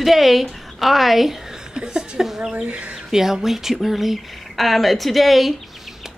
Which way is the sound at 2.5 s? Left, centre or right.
Right.